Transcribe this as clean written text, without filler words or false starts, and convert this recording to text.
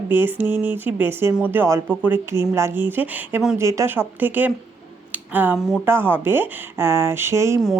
Base নিয়ে নিয়েছি, বেসের মধ্যে অল্প করে ক্রিম লাগিয়েছে এবং যেটা সবথেকে মোটা হবে সেই।